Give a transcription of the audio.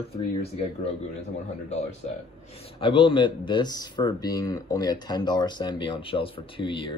3 years to get Grogu, and it's a $100 set. I will admit this, for being only a $10 set and being on shelves for 2 years.